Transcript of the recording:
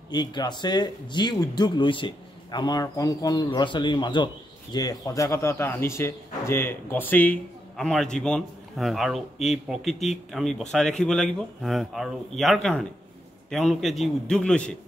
এই গ্ৰাছে যি উদ্যোগ লৈছে, আমাৰ কণ কণ ল'ৰা ছোৱালীৰ মাজত যে সজাগতা এটা আনিছে যে গছেই আমাৰ জীৱন আৰু এই প্ৰকৃতিক আমি বচাই ৰাখিব লাগিব আৰু ইয়াৰ কাৰণে তেওঁলোকে যি উদ্যোগ লৈছে।